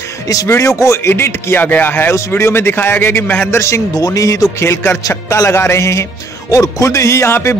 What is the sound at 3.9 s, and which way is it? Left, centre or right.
Speech, left.